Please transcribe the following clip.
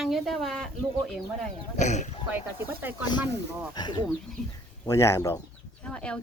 อยู่แต่ว่าลูกเอาเองบ่ได้ มันก็ข่อยก็สิบ่ไต่ก้อนมันบอกสิอุ้ม บ่ยากดอก แต่ว่าแอว